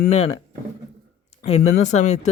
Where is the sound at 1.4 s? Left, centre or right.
Left.